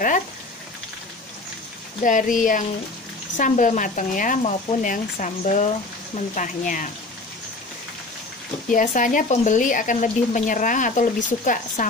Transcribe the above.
Dari yang sambal matangnya maupun yang sambal mentahnya. Biasanya pembeli akan lebih menyerang atau lebih suka.